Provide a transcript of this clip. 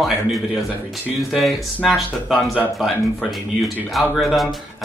I have new videos every Tuesday. Smash the thumbs up button for the YouTube algorithm.